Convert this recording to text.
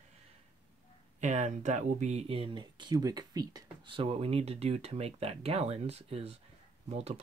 And that will be in cubic feet. So what we need to do to make that gallons is multiply.